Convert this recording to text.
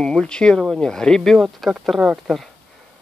Мульчирование, гребет как трактор.